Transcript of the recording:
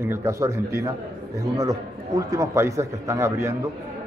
En el caso de Argentina, es uno de los últimos países que están abriendo.